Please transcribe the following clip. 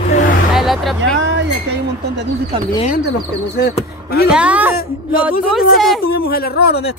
El otro Ya, y aquí hay un montón de dulces también, de los que no sé. Y los dulces, nosotros tuvimos el error, honestamente.